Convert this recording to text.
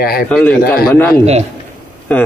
เล่นการพนัน